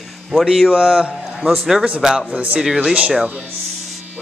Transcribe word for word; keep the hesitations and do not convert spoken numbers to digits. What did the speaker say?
What are you uh, most nervous about for the C D release show?